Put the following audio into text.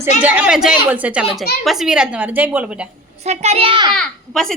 જય, આપણે જય બોલશે. ચાલો જય, પછી વિરાજ નો વારો. જય બોલો બેટા. સકરિયા. પછી.